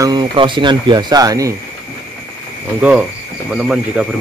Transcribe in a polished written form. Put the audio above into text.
Yang crossingan biasa ini. Monggo teman-teman jika.